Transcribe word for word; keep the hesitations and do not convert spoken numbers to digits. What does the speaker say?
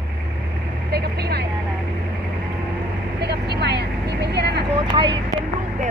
เตะกับปีใหม่ เตะกับทีมใหม่อ่ะทีมไอ้เหี้ยนั่นอ่ะ สุโขทัยเป็นรูปแบบ